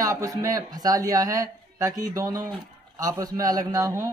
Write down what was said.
आपस में फंसा लिया है ताकि दोनों आपस में अलग ना हो।